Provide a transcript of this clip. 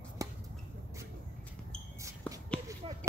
Why did my